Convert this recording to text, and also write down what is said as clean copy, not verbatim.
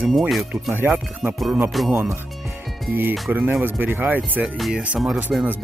Зимує тут на грядках, на прогонах. І коренева зберігається, і сама рослина.